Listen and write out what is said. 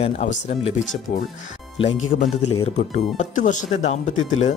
അവസരം ലഭിച്ചപ്പോൾ ലൈംഗിക ബന്ധത്തിൽ ഏർപ്പെട്ടു. 10 വർഷത്തെ ദാമ്പത്യത്തിൽ.